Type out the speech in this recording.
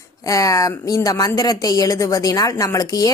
இந்த மந்திரத்தை எழுதுவதினால் நம்மளுக்கு.